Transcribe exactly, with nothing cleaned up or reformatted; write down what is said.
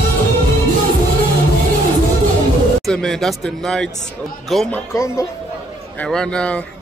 So man, that's the night of Goma, Congo. And right now,